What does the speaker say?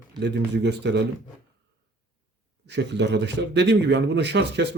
LED'imizi gösterelim. Bu şekilde arkadaşlar. Dediğim gibi yani bunun şarj kesme.